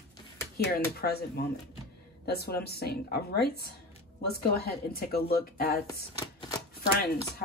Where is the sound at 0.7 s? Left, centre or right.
Left.